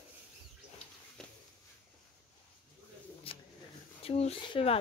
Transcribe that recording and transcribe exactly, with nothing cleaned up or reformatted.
Choose.